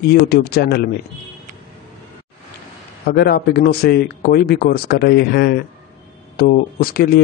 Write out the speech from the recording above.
YouTube channel में। अगर आप इग्नू से कोई भी कोर्स कर रहे हैं तो उसके लिए।